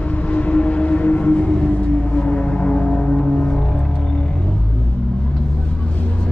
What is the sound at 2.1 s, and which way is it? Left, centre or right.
Music, left.